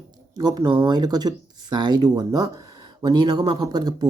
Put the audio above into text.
งบน้อยแล้วก็ชุดสายด่วนเนาะวันนี้เราก็มาพร้อมกันกับปู่